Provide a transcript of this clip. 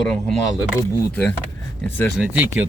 Мали би бути. І це ж не тільки.